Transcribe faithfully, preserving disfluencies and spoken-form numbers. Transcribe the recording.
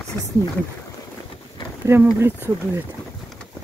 Со снегом. Прямо в лицо дует.